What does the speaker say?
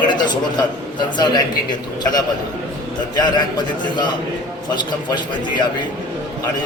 गणितं सोडवतात त्यांचा रँकिंग येतो जगामध्ये. तर त्या रँकमध्ये त्यांना फर्स्ट कम फर्स्टमध्ये यावी आणि.